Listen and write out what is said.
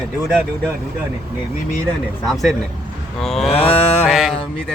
ดูเด้อ ดูเด้อ ดูเด้อ นี่ นี่ มีเด้อ นี่ สามเส้นนี่ อ๋อ แพง มีแต